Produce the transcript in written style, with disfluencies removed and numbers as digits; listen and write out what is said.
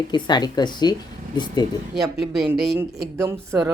की साडी कशी दिसते ते. ही आपली बेंडिंग एकदम सरळ.